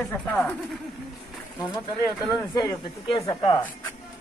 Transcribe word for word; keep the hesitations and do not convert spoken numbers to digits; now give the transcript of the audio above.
Acá? No, no te rías, te lo digo en serio, pero tú quieres acá.